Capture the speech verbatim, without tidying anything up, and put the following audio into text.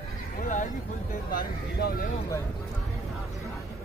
Full आएगी, full तेज बारिश, गीला हो जाएगा मोबाइल।